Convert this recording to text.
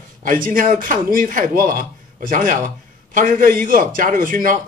哎，今天看的东西太多了啊！我想起来了，它是这一个加这个勋章。